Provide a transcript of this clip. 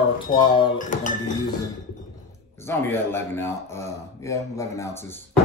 Our toile we're gonna be using, it's only 11 ounce, 11 ounces.